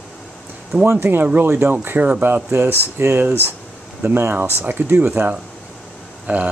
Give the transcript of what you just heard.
The one thing I really don't care about this is the mouse. I could do without.